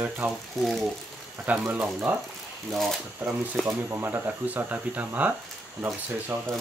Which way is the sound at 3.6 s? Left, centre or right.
Centre.